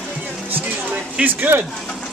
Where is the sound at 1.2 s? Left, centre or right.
Right.